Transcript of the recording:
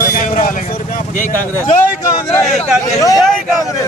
Jai Congress, Jai Congress, Jai Congress, Jai Congress.